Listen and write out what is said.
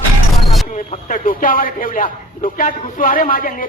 तुम्ही फक्त डोक्यावर ठेवल्या, डोक्यात घुसवारे माझ्या.